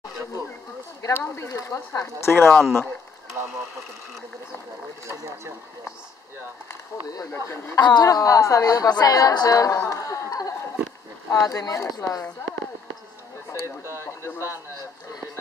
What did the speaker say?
Graba un vídeo, cosa. Estoy grabando. Ah, ha salido para Se ha ido el sol. Ah, tenía, claro.